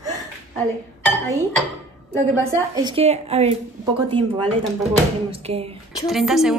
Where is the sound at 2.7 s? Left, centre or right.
Centre.